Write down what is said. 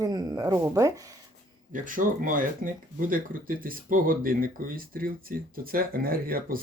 Він робить? Якщо маятник буде крутитись по годинниковій стрілці, то це енергія.